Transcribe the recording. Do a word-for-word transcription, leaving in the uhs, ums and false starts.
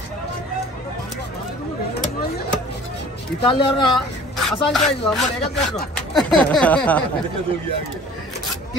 ඉතාලියාන අසංකයි කිව්වා අම්මට ඒකත් ප්‍රශ්න.